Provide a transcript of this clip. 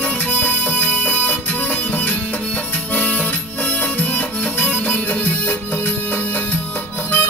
(no speech)